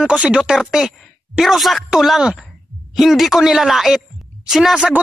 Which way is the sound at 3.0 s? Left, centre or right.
Centre.